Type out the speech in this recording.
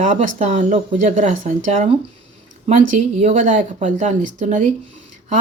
లాభస్థానంలో కుజగ్రహ సంచారము మంచి యోగదాయక ఫలితాలను ఇస్తున్నది.